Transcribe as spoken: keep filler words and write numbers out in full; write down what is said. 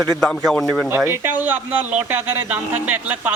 এটির দাম কেমন নেবেন ভাই? এটাও আপনার লট আকারে দাম থাকবে এক লাখ।